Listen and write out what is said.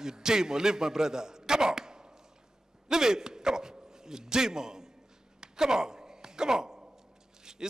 You demon, leave my brother. Come on. Leave him. Come on. You demon. Come on. Come on.